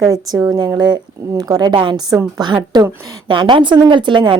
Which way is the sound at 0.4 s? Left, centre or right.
Right.